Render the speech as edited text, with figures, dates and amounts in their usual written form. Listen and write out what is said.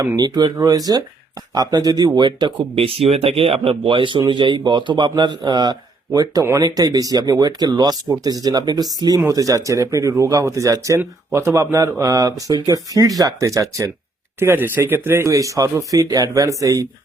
NEET wait রয়েছে। আপনার যদি ওয়েটটা খুব বেশি হয়ে থাকে আপনার বয়স অনুযায়ী, বা অথবা আপনার ওয়েটটা অনেকটাই বেশি, আপনি ওয়েটকে লস করতে চাচ্ছেন, আপনি একটু স্লিম হতে চাচ্ছেন, আপনি একটু রোগা হতে চাচ্ছেন, অথবা আপনার শরীরকে ফিট রাখতে চাচ্ছেন, ঠিক আছে, সেই ক্ষেত্রে এই সর্বফিট অ্যাডভান্স এই